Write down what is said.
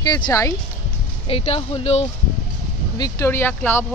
কে চাই। এটা হলো ভিক্টোরিয়া ক্লাব।